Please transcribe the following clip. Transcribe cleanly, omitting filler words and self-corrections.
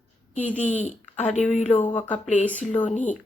ఇది అడవిలో ఒక ప్లేస్ లోని.